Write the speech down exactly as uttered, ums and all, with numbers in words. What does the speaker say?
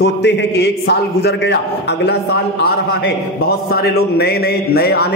सोचते हैं कि एक साल गुजर गया, अगला साल आ रहा है। बहुत सारे लोग नए नए नए आने।